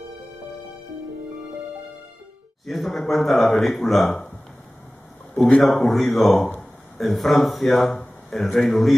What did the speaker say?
Si esto que cuenta la película hubiera ocurrido en Francia, en el Reino Unido,